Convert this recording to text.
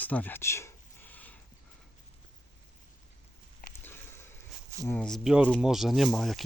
Stawiać. Zbioru może nie ma.